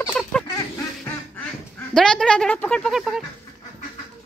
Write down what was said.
दौड़ा दौड़ा दौड़ा, पकड़ पकड़ पकड़।